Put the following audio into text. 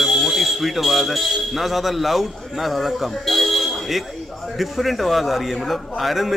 बहुत ही स्वीट आवाज़ है, ना ज़्यादा लाउड ना ज़्यादा कम, एक डिफरेंट आवाज़ आ रही है। मतलब आयरन।